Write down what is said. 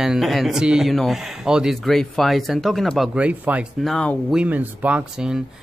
And see, you know, all these great fights. And talking about great fights, now women's boxing.